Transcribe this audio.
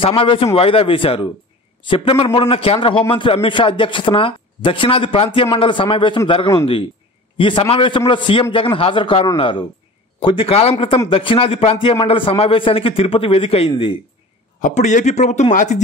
సమావేశం వాయిదా వేశారు. సెప్టెంబర్ 3న కేంద్ర హోంమంత్రి అమిత్ షా అధ్యక్షతన దక్షిణాది ప్రాంతీయ మండలి సమావేశం జరగనుంది. ఈ సమావేశంలో సీఎం జగన్ హాజరు కానున్నారు. కొద్ది కాలం క్రితం దక్షిణాది ప్రాంతీయ మండలి సమావేశానికి తిరుపతి వేదిక అయింది. అప్పుడు ఏపీ ప్రభుత్వం ఆతిథ్యం.